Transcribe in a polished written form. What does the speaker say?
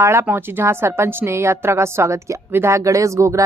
पहुंची, जहां सरपंच ने यात्रा का स्वागत किया। विधायक गणेश घोगरा